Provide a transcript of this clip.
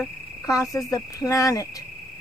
causes the planet.